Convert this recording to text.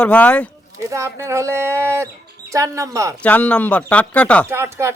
ভাই? এটা আপনার হলে 4 নাম্বার। 4 নাম্বার, টাটকাটা। টাটকা।